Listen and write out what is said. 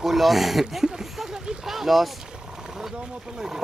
Goed los. Los.